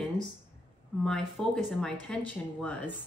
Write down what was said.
My focus and my attention was.